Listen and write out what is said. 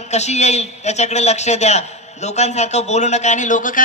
कशी येईल त्याच्याकडे लक्ष द्या. लोकांसारखं बोलू नका आणि लोक काय.